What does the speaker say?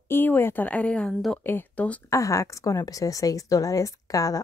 Y voy a estar agregando estos Ajax con el precio de $6 cada